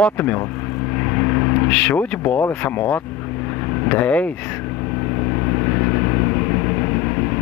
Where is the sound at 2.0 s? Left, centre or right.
Left.